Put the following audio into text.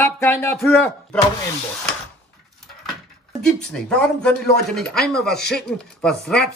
Hab keinen dafür, brauche einen Inbus. Gibt's nicht. Warum können die Leute nicht einmal was schicken, was